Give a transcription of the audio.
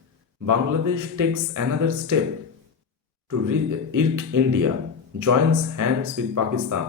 Bangladesh takes another step to irk India, joins hands with Pakistan.